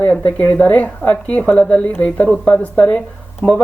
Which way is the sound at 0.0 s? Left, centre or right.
Left.